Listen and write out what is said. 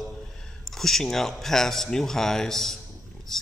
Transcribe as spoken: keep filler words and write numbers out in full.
Pushing out past new highs.